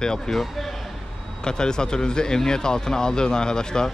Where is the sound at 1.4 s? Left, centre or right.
Centre.